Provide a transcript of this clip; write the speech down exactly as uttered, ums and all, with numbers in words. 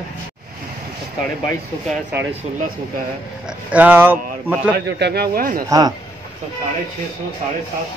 साढ़े बाईस सौ का है, साढ़े सोलह सौ का है। आ, मतलब जो टंगा हुआ है ना, हाँ, सब साढ़े छः सौ, साढ़े सात।